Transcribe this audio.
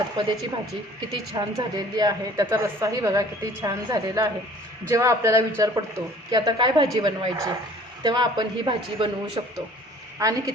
हरपद्याची भाजी किती छान झालेली आहे. त्याचा रस्साही बघा किती छान झालेला आहे. जेव्हा आपल्याला विचार पडतो की आता काय भाजी बनवायची, तेव्हा आपण ही भाजी बनवू शकतो. आणि.